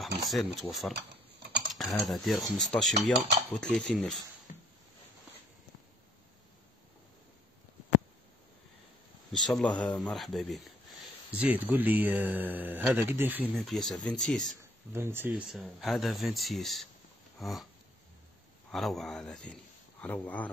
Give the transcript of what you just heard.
مازال متوفر. هذا داير 1530 ألف. ان شاء الله مرحبا بك. زيد قول لي هذا قد فيه من pièce؟ 26. 26. هذا 26. ها روعة، هذا ثاني روعة.